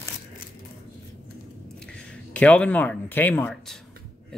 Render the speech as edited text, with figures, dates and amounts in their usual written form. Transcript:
Kelvin Martin, Kmart.